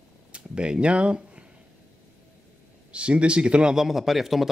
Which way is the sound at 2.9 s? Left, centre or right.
Right.